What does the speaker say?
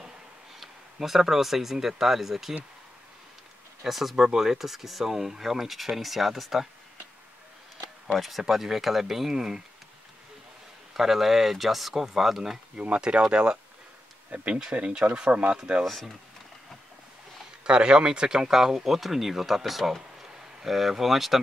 Vou mostrar pra vocês em detalhes aqui essas borboletas que são realmente diferenciadas, tá? Ó, tipo, você pode ver que ela é bem... Cara, ela é de aço escovado, né? E o material dela é bem diferente. Olha o formato dela. Sim. Cara, realmente isso aqui é um carro outro nível, tá, pessoal? O volante também.